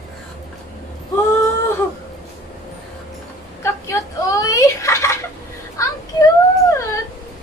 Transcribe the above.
Oh! Ka-cute, oy! Ang cute!